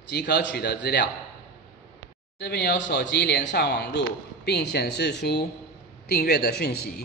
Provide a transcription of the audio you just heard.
即可取得资料。这边有手机连上网路，并显示出订阅的讯息。